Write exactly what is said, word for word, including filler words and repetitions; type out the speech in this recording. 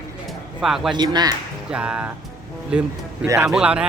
ฝากวัน คลิปหน้า อย่าลืมติดตามพวกเรานะฮะ.